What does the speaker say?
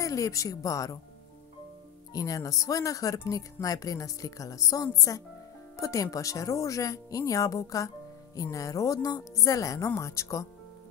Najlepših barv. In je na svoj nahrbtnik najprej naslikala sonce, potem pa še rože in jabolka in nerodno zeleno mačko.